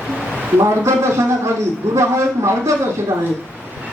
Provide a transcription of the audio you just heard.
मार्गदर्शनाखाली, गुरु हा एक मार्गदर्शक आहे.